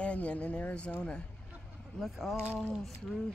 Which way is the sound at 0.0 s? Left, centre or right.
Left.